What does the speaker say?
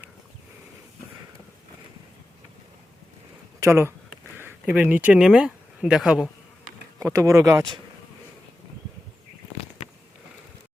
চলো এবার নিচে নেমে দেখাবো কত বড় গাছ।